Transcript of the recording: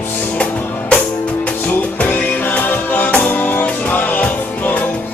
Sut Liinalta.